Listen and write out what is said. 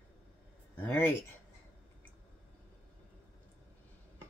All right.